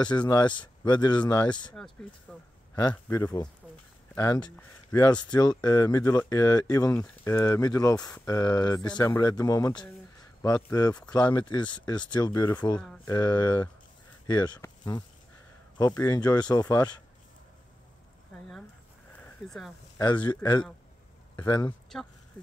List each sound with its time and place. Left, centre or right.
0.3 s speech: centre
2.3 s speech: centre
2.7 s speech: centre
19.1 s a sound: centre
20.0 s speech: centre
21.6 s speech: centre